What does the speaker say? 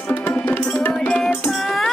ওরে।